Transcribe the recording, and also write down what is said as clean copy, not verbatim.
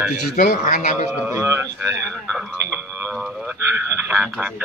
Digital akan tampil seperti ini.